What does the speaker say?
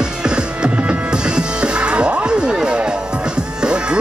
Wow!